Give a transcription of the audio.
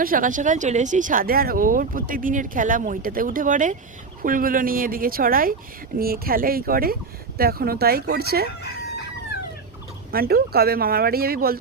সকাল সকাল চলে এসেছি ছাদে, আর ওর প্রত্যেক দিনের খেলা মইটাতে উঠে পড়ে, ফুলগুলো নিয়ে এদিকে ছড়াই, নিয়ে খেলে এই করে, তো এখনও তাই করছে। মান্টু কবে মামার বাড়ি যাবি বল?